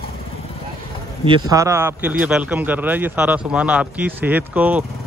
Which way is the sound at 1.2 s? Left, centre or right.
Centre.